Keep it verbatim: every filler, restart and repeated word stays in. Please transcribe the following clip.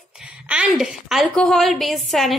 And alcohol-based sanitizers.